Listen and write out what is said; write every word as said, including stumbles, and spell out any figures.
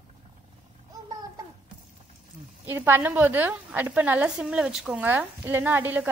இது பண்ணும்போது அடுப்பை நல்லா சிம்மில் வச்சுக்கோங்க, இல்லைன்னா அடியில்.